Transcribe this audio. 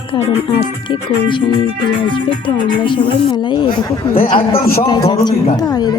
কারণ আজকে কৌশানির দিয়ে আসবে। তো আমরা সবাই মেলায় এ দেখো একদম সব ধরনের গান। তো আর।